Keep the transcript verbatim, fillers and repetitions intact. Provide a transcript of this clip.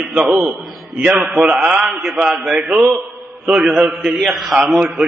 रहो, जब कुरान के पास बैठो तो जो है उसके लिए खामोश हो।